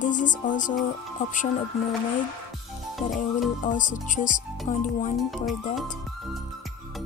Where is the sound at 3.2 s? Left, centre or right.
Left.